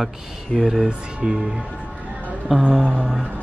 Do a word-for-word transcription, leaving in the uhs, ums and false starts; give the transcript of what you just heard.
How cute is he? Oh.